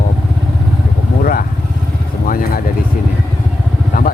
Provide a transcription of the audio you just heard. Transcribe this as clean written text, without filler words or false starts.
Cukup murah semuanya yang ada di sini. Tampak.